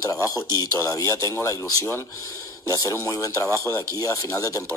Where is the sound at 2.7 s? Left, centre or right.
Left.